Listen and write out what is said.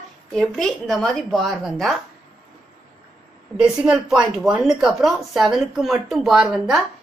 எப்படி இந்த மாதிரி பார் வந்தால் டெசிமல் பாயிண்ட் 1க்கு அப்புறம் 7க்கு மட்டும் பார் வந்தால்.